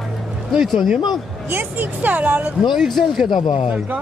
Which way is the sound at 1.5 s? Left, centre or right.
Right.